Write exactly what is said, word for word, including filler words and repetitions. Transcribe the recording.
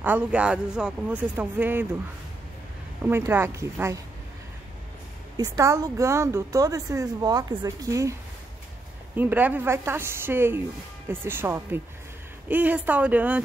Alugados, ó, como vocês estão vendo. Vamos entrar aqui, vai. Está alugando todos esses boxes aqui. Em breve vai estar cheio esse shopping. E restaurante.